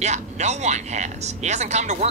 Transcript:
Yeah, no one has. He hasn't come to work.